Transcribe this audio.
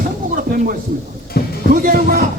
전국으로 변모했습니다. 그 결과.